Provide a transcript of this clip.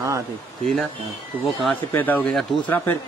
हाँ थी ना। तो वो कहाँ से पैदा हो गई? और दूसरा फिर।